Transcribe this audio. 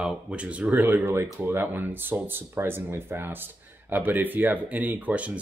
which was really, really cool. That one sold surprisingly fast. But if you have any questions